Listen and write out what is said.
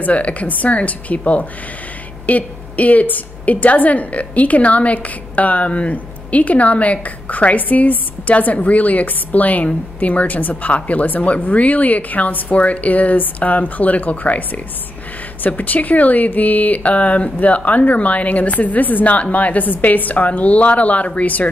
A concern to people. It doesn't, economic crises doesn't really explain the emergence of populism. What really accounts for it is political crises. So particularly the undermining, and this is not my, this is based on a lot of research.